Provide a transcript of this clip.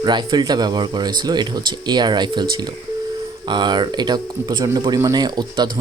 রাইফেলটা ব্যবহার করা হয়েছিল এটা হচ্ছে এআর রাইফেল ছিল। আর এটা প্রচণ্ড পরিমাণে অত্যাধুনিক।